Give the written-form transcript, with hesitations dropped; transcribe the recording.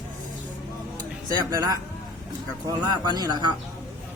แซ่บเลยละ ก็ขอลาปานนี้ล่ะครับ